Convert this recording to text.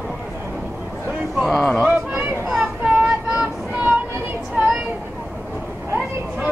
Voilà.